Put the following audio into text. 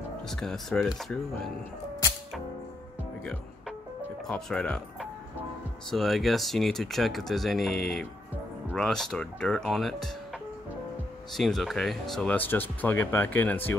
Just gonna thread it through and there we go. It pops right out. So I guess you need to check if there's any rust or dirt on it. Seems okay. So let's just plug it back in and see